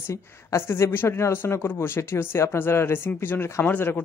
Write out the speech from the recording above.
আজকে যে বিষয়টি নিয়ে আলোচনা করব সেটি হচ্ছে আপনারা যারা রেসিং পিজনের খামার যারা।